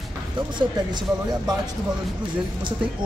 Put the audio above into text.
Então você pega esse valor e abate do valor de cruzeiro que você tem.